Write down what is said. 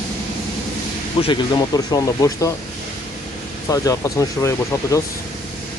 Bu şekilde motor şu anda boşta. Sadece arkasını şuraya boşaltacağız.